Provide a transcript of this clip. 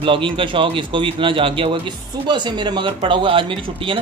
Blogging का शौक इसको भी इतना जाग गया हुआ कि सुबह से मेरे मगर पड़ा हुआ है। आज मेरी छुट्टी है ना।